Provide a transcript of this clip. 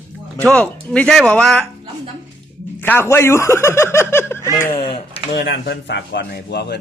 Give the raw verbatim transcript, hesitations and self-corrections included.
โชคไม่ใช่บอกว่า ขาควายอยู่ เมื่อเมื่อนั่นเพิ่นฝากก่อนให้ผัวเพิ่น.